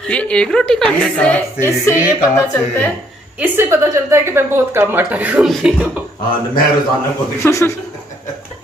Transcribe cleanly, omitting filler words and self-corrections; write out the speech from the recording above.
ये एक रोटी का इससे ये पता चलता है, इससे पता चलता है कि मैं बहुत कम आटा खाती हूँ। हाँ, मैं रोजाना।